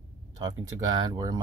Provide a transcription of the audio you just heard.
Talking to God, where am